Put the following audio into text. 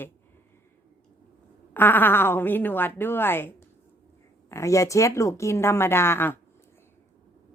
อ้าวมีหนวดด้วย อย่าเช็ดลูกกินธรรมดาอ่ะ